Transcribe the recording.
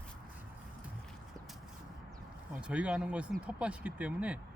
저희가 하는 것은 텃밭이기 때문에.